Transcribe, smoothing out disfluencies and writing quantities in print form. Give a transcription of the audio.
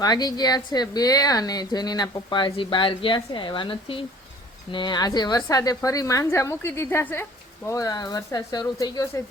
વાગી ગયા છે 2 અને જેનીના પપ્પા હજી બહાર ગયા છે, આવ્યા નથી. ને આજે વરસાદે ફરી માંજા મૂકી દીધા છે. બહુ વરસાદ શરૂ થઈ ગયો છે.